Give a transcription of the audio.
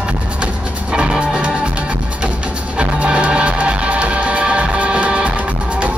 (no speech)